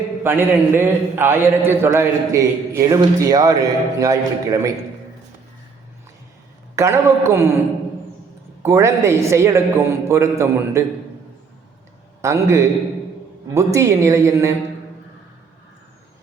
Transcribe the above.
12/1976 ஞாயிற்றுக்கிழமை. கனவுக்கும் குழந்தை செயலுக்கும் பொருத்தம் உண்டு. அங்கு புத்தியின் நிலை என்ன?